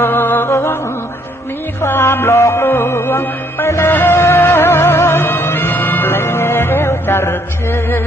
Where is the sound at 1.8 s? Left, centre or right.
Left.